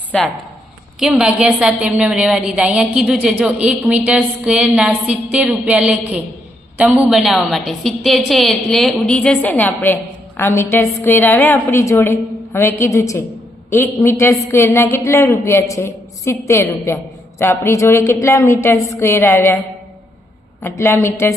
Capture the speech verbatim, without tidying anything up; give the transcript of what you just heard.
સાત. કેમ ભાગ્યા સાત એમને એમ રહેવા દીધા? અહીંયા કીધું છે જો, એક મીટર સ્ક્વેરના સિત્તેર રૂપિયા લેખે તંબુ બનાવવા માટે. સિત્તેર છે એટલે ઉડી જશે ને આપણે. આ મીટર સ્ક્વેર આવ્યા આપણી જોડે. હવે કીધું છે એક મીટર સ્ક્વેરના કેટલા રૂપિયા છે? સિત્તેર રૂપિયા. તો આપણી જોડે કેટલા મીટર સ્ક્વેર આવ્યા? આટલા મીટર.